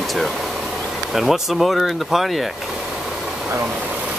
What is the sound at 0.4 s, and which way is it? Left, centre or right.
Bee, centre.